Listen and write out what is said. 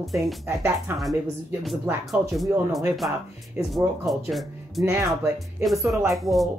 Think at that time it was a black culture. We all know hip hop is world culture now, but it was sort of like, well,